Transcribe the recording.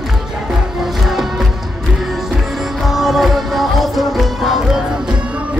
İzmir'in dağlarında oturdum, kahrolundum.